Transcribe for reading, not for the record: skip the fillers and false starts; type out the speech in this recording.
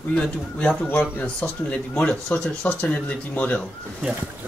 We have to work in a sustainability model.